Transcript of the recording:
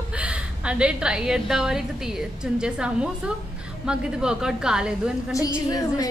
అంటే ట్రై చేద్దామని ఇట్లా చుంచేసాము. సో మాకు ఇది వర్కౌట్ కాలేదు, ఎందుకంటే చీజ్.